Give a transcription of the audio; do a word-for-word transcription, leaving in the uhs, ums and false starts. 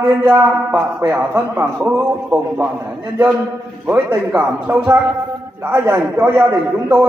Liên gia, bạn bè thân bằng cố hữu cùng toàn thể nhân dân với tình cảm sâu sắc đã dành cho gia đình chúng tôi.